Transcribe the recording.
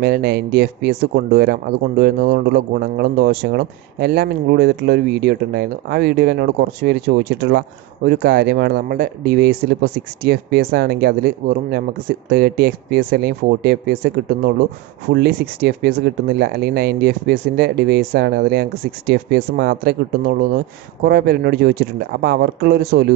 90 FPS കൊണ്ടുവരാം, അത് കൊണ്ടുവരുന്നത് കൊണ്ടുള്ള ഗുണങ്ങളും ദോഷങ്ങളും എല്ലാം ഇൻക്ലൂഡ് ചെയ്തിട്ടുള്ള ഒരു വീഡിയോ ഇട്ടിട്ടുണ്ടായിരുന്നു. ആ വീഡിയോയിൽ എന്നോട് കുറച്ച് പേര് ചോദിച്ചിട്ടുള്ള ഒരു കാര്യമാണ്, നമ്മുടെ ഡിവൈസിൽ ഇപ്പോൾ 60 FPS ആണെങ്കിൽ അതിൽ വെറും നമുക്ക് 30 FPS അല്ലെങ്കിൽ 40 FPS കിട്ടുന്നുള്ളൂ, fully 60 FPS കിട്ടുന്നില്ല, അല്ലെങ്കിൽ 90 FPS ഡിവൈസാണ്, അതിൽ ഞങ്ങൾക്ക് 60 FPS മാത്രമേ കിട്ടുന്നുള്ളൂ എന്ന് കുറേ പേര് എന്നോട് ചോദിച്ചിട്ടുണ്ട്. അപ്പോൾ അവർക്കുള്ളൊരു